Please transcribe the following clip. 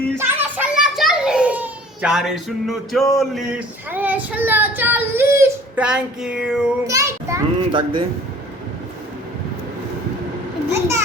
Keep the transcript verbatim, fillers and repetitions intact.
চারে ষোলো চল্লিশ। চারে শূন্য চল্লিশ। সাড়ে ষোলো চল্লিশ। Thank you. হুম, ডাক দে।